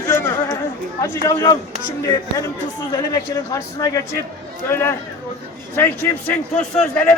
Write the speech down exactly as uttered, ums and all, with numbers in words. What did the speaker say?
Hacı Cavcav şimdi benim tuzsuz Deli Bekir'in karşısına geçip böyle "Sen kimsin tuzsuz Deli